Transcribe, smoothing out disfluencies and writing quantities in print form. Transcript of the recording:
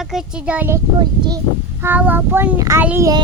किती जोरात बोलती, हवा पण आली आहे.